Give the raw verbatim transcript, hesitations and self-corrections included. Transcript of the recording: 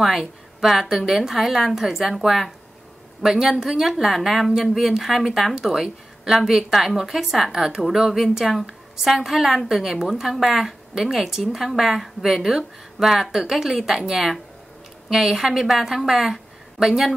Ngoài và từng đến Thái Lan thời gian qua. Bệnh nhân thứ nhất là nam nhân viên hai mươi tám tuổi, làm việc tại một khách sạn ở thủ đô Viêng Chăn, sang Thái Lan từ ngày bốn tháng ba đến ngày chín tháng ba, về nước và tự cách ly tại nhà. Ngày hai mươi ba tháng ba, bệnh nhân.